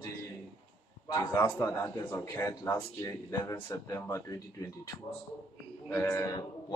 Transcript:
The disaster that has occurred last year, 11 September 2022.